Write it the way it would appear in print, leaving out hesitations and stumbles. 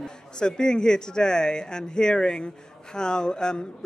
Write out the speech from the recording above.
So being here today and hearing how